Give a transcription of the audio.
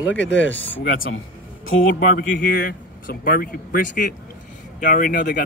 Look at this. We got some pulled barbecue here, some barbecue brisket. You all already know they got